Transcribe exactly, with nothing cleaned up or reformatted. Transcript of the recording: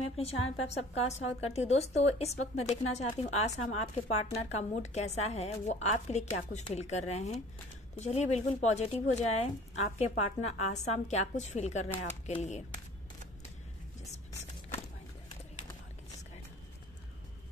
मैं अपने चैनल पर आप सबका स्वागत करती हूँ। दोस्तों, इस वक्त मैं देखना चाहती हूँ आज शाम आपके पार्टनर का मूड कैसा है, वो आपके लिए क्या कुछ फील कर रहे हैं। तो चलिए बिल्कुल पॉजिटिव हो जाए, आपके पार्टनर आज शाम क्या कुछ फील कर रहे हैं आपके लिए।